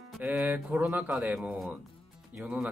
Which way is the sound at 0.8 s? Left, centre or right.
Centre.